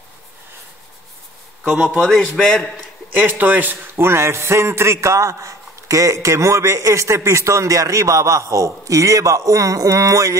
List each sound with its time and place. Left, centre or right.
1.6 s a man's voice: centre
2.0 s a man's voice: centre
3.2 s speech: right
3.9 s a man's voice: right